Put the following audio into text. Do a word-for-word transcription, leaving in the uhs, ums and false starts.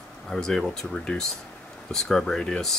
I was able to reduce the scrub radius.